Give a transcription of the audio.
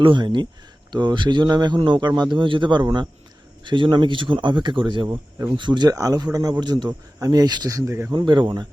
হয়নি, তো সেই জন্য আমি এখন নৌকার মাধ্যমেও যেতে পারবো না। সেই জন্য আমি কিছুক্ষণ অপেক্ষা করে যাব এবং সূর্যের আলো ফোটা না পর্যন্ত আমি এই স্টেশন থেকে এখন বেরোবো না।